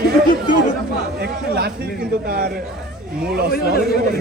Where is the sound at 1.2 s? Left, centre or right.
Right.